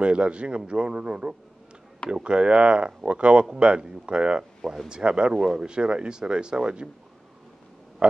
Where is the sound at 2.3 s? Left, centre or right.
Right.